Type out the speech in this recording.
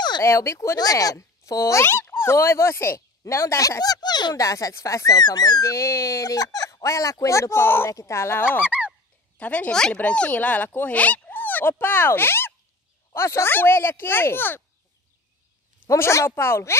É o bicudo mesmo. Foi você. Não dá satisfação pra mãe dele. Olha lá a coelha do Paulo onde é que tá lá, ó. Tá vendo, gente, aquele branquinho lá? Ela correu. Ô, Paulo! Ó sua coelha aqui. Vamos chamar o Paulo.